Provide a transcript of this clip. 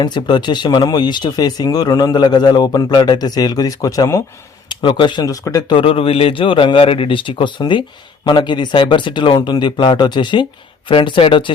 Friends, ఇప్పుడు వచ్చేసి మనము ఈస్ట్ ఫేసింగ్ 200 గజాల ఓపెన్ ప్లాట్ అయితే సేల్కు తీసుకొచ్చాము. లొకేషన్ చూసుకుంటే తొర్రూరు విలేజ్, రంగారెడ్డి డిస్టిక్ వస్తుంది. మనకి ఇది సైబర్ సిటీలో ఉంటుంది ప్లాట్ వచ్చేసి. ఫ్రంట్ సైడ్ వచ్చేసి.